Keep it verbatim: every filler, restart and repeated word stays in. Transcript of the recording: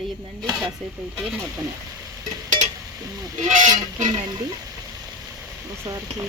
అయ్యిందండి. కాసేపు అయితే మగ్గనే మగ్గిందండి. ఒకసారి.